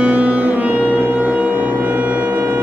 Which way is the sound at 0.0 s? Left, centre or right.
Right.